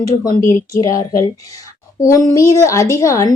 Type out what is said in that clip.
கொண்டிருக்கிறார்கள். உன் மீது அதிக.